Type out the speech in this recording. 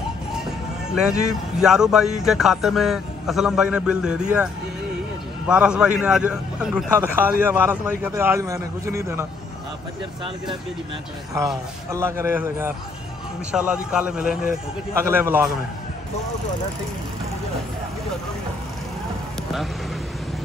ले जी, यारू भाई के खाते में असलम भाई ने बिल दे दिया है। वारस भाई ने आज अंगूठा दिखा दिया। वारस भाई कहते आज मैंने कुछ नहीं देना। हाँ, फजर सालगिरह भी। हाँ, अल्लाह करे ऐसे खैर। इंशाल्लाह जी कल मिलेंगे अगले व्लॉग में। हाँ।